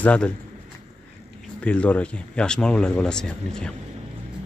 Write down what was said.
Zadil. Beldor ekan. Yaxshi mol bo'ladi bolasi ham, buniki ham.